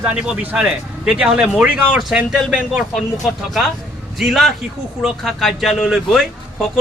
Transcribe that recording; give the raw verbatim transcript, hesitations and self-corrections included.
জানিব বিচাৰে, তেতিয়াহ'লে মৰিগাঁৱৰ চেণ্ট্ৰেল বেংকৰ সন্মুখত থকা জিলা শিশু সুৰক্ষা কাৰ্যালয়লৈ গৈ সকলো।